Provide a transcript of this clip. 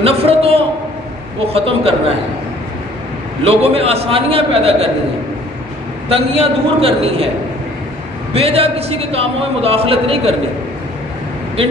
नफ़रतों को ख़त्म करना है, लोगों में आसानियाँ पैदा करनी है, तंगियाँ दूर करनी है, बेजा किसी के कामों में मुदाखलत नहीं करनी।